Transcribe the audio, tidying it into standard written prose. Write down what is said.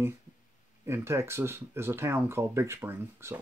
In Texas is a town called Big Spring. So.